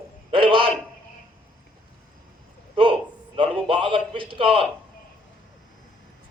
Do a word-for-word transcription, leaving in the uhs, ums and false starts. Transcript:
Ready, one, two. నడుము బాగా twist కావాలి.